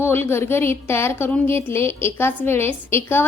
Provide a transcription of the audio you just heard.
गोल गरगरीत तयार करून घेतले. एकाच वेळेस एकावर.